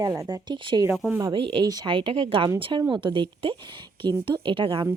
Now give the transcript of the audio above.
আলাদা। ঠিক সেই রকমভাবেই এই শাড়িটাকে গামছার মতো দেখতে, কিন্তু এটা গামছা।